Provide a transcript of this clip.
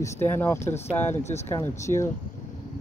You stand off to the side and just kind of chill.